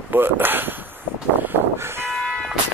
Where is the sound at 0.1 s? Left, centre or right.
Right.